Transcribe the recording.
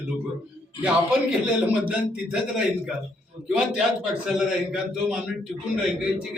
लोक की आपण केलेलं मतदान तिथंच राहील का किंवा त्याच पक्षाला राहील का, तो माणूस टिकून राहील का, याची.